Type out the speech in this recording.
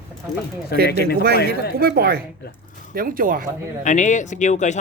เกรดหนึ่งกูไม่ฮิตกูไม่ปล่อย เดี๋ยวมึงจั่ว อันนี้ skill เกยช่อง